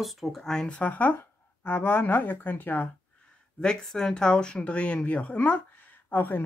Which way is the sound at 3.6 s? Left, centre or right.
Centre.